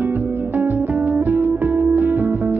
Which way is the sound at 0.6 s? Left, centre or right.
Right.